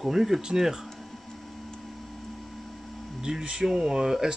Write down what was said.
Encore mieux que le thinner. Dilution.